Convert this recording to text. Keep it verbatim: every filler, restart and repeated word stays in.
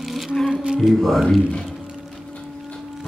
এ বাড়ি।